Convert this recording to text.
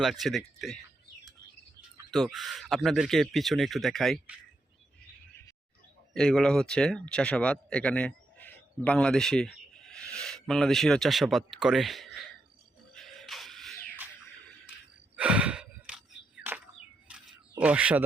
লাগছে দেখতে। তো আপনাদেরকে পিছনে একটু দেখাই। এইগুলো হচ্ছে চাষাবাদ। এখানে বাংলাদেশিরা চাষাবাদ করে। অসাধারণ।